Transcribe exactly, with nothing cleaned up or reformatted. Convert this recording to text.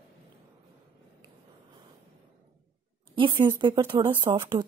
ये fuse paper थोड़ा soft होता।